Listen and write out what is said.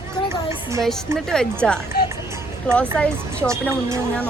വിശന്നിട്ട് വെച്ചാ ക്ലോസ് ആയി ഷോപ്പിന്റെ മുന്നിൽ ഞാൻ.